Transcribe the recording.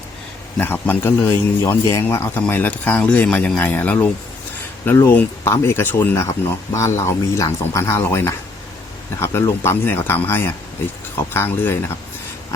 นะครับ มันก็เลยย้อนแย้งว่าเอาทำไมแล้วข้างเลื่อยมายังไงอะแล้วโรงปั๊มเอกชนนะครับเนาะบ้านเรามีหลัง 2,500 นะครับ แล้วโรงปั๊มที่ไหนเขาทำให้อะไอ้ขอบข้างเลื่อยนะครับ